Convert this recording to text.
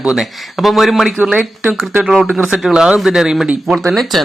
പോകുന്നത്. അപ്പം ഒരു മണിക്കൂറിൽ ഏറ്റവും കൃത്യമായിട്ടുള്ള വോട്ടിംഗ് റിസൾട്ടുകൾ ആകും തന്നെ അറിയാൻ വേണ്ടി ഇപ്പോൾ തന്നെ.